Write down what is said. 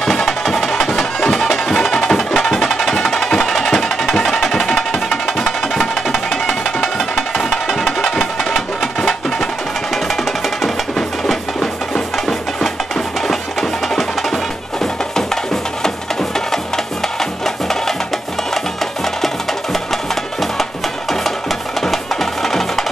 (no speech)